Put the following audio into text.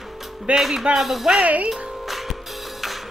Baby, by the way.